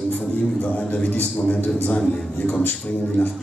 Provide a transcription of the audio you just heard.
Von ihm über einen der wichtigsten Momente in seinem Leben. Hier kommt Spring in die Nacht.